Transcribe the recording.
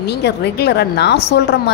நீங்கள் ரெகுலராக நான் சொல்கிற